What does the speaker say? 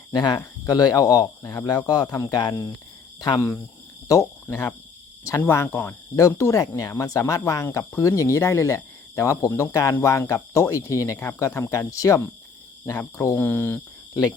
นะฮะก็เลยเอาออกนะครับ แล้วก็ทำการทำโต๊ะนะครับ ชั้นวางก่อน เดิมตู้ rack เนี่ยมันสามารถวางกับพื้นอย่างนี้ได้เลยแหละ แต่ว่าผมต้องการวางกับโต๊ะอีกทีนะครับ ก็ทำการเชื่อม นะครับ โครง เหล็ก